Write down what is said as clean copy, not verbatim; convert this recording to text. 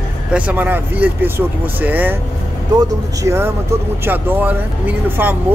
Pra essa maravilha de pessoa que você é. Todo mundo te ama, todo mundo te adora. Um menino famoso.